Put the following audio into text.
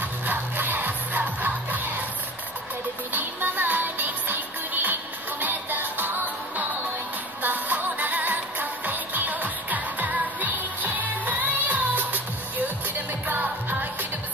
テレビにままリップスティックに込めた想い、魔法なら完璧を簡単に消えないよ。勇気でメカハイヒール。